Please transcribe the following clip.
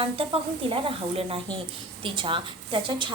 शांत पाहून तिला राहवलं नाही. तिच्या त्याच्या.